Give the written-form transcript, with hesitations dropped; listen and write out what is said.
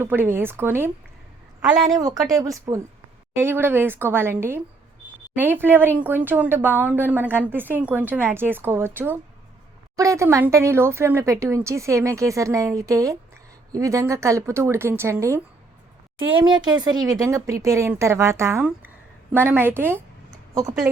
పొడి వేసుకొని అలానే 1 టేబుల్ స్పూన్ నెయ్యి కూడా వేసుకోవాలండి. నెయ్యి ఫ్లేవర్ ఇంకొంచెం ఉంటే బాగుండు అని మనకు అనిపిస్తే ఇంకొంచెం యాడ్ చేసుకోవచ్చు. ఇప్పుడైతే మంటని లో ఫ్లేమ్లో పెట్టి ఉంచి సేమియా కేసరిని అయితే ఈ విధంగా కలుపుతూ ఉడికించండి. సేమియా కేసరి ఈ విధంగా ప్రిపేర్ అయిన తర్వాత మనమైతే ఒక